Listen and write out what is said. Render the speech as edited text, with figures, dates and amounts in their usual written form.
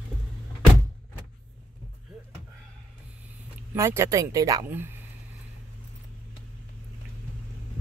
Máy trả tiền tự động.